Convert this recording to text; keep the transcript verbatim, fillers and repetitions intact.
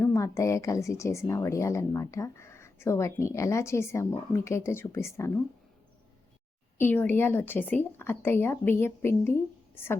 మా అత్తయ్య కలిసి చేసిన వడియాలన్నమాట. సో వాటిని ఎలా చేసామో మీకైతే చూపిస్తాను. ఈ వడియాలు వచ్చేసి అత్తయ్య బియ్యపిండి.